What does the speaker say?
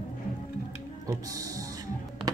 Oops.